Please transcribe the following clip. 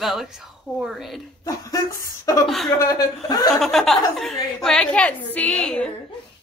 That looks horrid. That looks so good. That's great. Wait, I can't see.